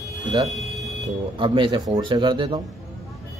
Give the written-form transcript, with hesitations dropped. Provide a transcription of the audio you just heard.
इधर। तो अब मैं इसे 4 से कर देता हूँ।